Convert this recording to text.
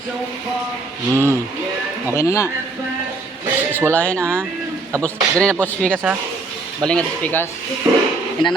Okay na na. Iswalahin na ha. Tapos diri na po sa pikas ha. Baling at pikas. Ina.